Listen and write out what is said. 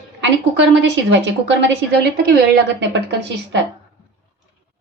आणि कुकरमध्ये शिजवायचे. कुकरमध्ये शिजवले तर की वेळ लागत नाही, पटकन शिजतात.